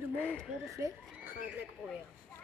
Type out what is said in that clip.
De mond, Flip. We gaan het lekker proberen.